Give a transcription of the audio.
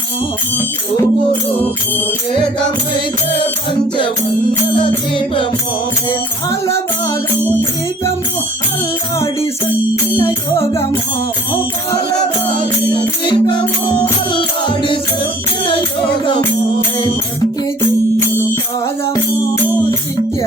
రూపు రూపు ఏకమైతే పంచవందల దీపము. పాల భాగము దీపము అల్లాడి సక్కిన యోగము. పాలబారిన దీపము అల్లాడి చెప్పిన యోగము. మొక్కి గురు పాదము.